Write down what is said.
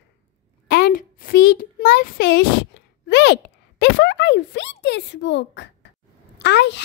And feed my fish. Wait, before I read this book, I